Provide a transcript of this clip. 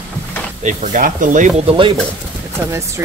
They forgot to label the label. It's a mystery.